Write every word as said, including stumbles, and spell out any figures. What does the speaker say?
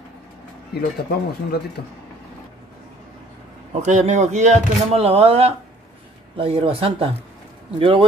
Y lo tapamos un ratito. Ok, amigos, aquí ya tenemos lavada la hierba santa. Yo lo voy